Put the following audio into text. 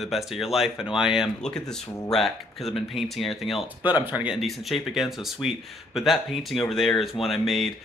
The best of your life. I know I am. Look at this wreck because I've been painting and everything else, but I'm trying to get in decent shape again, so sweet. But that painting over there is one I made.